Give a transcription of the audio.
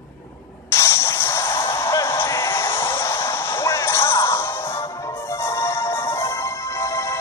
Red team wins.